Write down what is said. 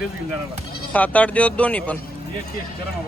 7-8 दिवस दोन्ही पण. एक एक.